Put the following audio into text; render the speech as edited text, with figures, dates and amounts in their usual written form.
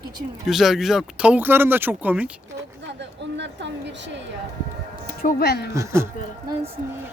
Geçirmiyor. Güzel güzel. Tavukların da çok komik. Tavuklar da onlar tam bir şey ya. Çok beğendim ben tavukları. Nasıl?